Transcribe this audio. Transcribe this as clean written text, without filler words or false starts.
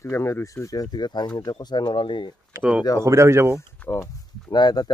আমি ৰুইছোঁ যিহেতুকে ধানখিনিতে কচাই নলালি তো অসুবিধা হৈ যাব। অঁ, নাই তাতে।